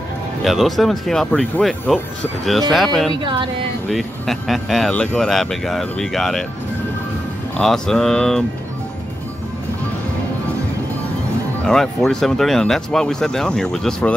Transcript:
Yeah, those sevens came out pretty quick. Oh, it just happened. We got it. Look what happened, guys. We got it. Awesome. All right, 47.30, and that's why we sat down here, was just for that.